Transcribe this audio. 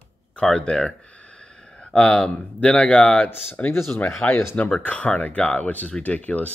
card there. Then I got, I think this was my highest numbered card I got, which is ridiculous.